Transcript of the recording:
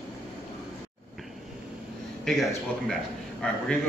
Hey guys, welcome back. All right, we're gonna go